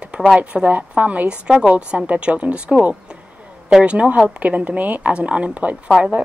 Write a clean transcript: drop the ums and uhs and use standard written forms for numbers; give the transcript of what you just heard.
To provide for their families struggle to send their children to school. There is no help given to me as an unemployed father.